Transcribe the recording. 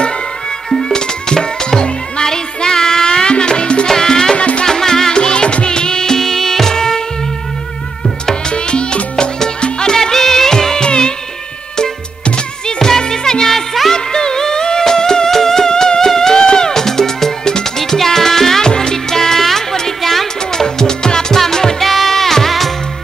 Marisa, Marisa, sama ngipi. Ada di sisa-sisanya satu. Dicampur, dicampur, dicampur kelapa muda.